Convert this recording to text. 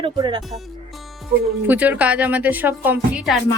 উপরে রাখা। পুজোর কাজ আমাদের সব কমপ্লিট। আর মা।